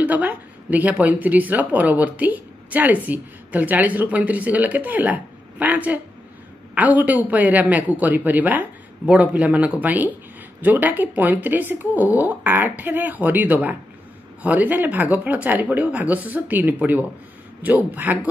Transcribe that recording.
ଦେବା। ଦେଖିବା 35ର ପରବର୍ତ୍ତୀ 40। ତାହେଲେ 40ରୁ 35 ଗଲେ କେତେ ହେଲା? 5। ଆଉ ଗୋଟେ ଉପାୟରେ ଆମେ ୟାକୁ କରିପାରିବା ବଡ଼ ପିଲାମାନଙ୍କ ପାଇଁ, ଯେଉଁଟାକି 35କୁ 8ରେ ହରିଦେବା। ହରିଦେଲେ ଭାଗଫଳ 4 ପଡ଼ିବ, ଭାଗଶେଷ 3 ପଡ଼ିବ। ଯେଉଁ ଭାଗ।